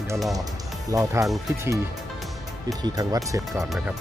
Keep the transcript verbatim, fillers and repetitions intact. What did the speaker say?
เดี๋ยวรอรอทางพิธี พิธีทางวัดเสร็จก่อนนะครับ